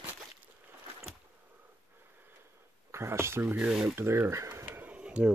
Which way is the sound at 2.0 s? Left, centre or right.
Right.